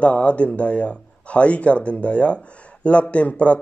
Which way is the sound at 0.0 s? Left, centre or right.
Left.